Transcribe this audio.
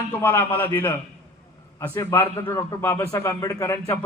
तुम्हाला आम्हाला दिलं, असे भारतरत्न डॉक्टर बाबासाहेब आंबेडकरांच्या.